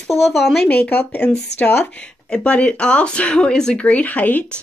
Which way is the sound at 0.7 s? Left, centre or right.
Left.